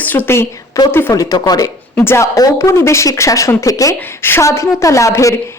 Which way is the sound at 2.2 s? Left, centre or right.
Left.